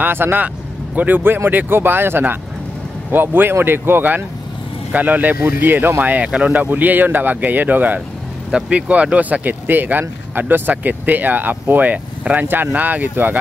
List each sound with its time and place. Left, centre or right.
0.0 s speech: right
8.5 s speech: centre; by 13.4 s right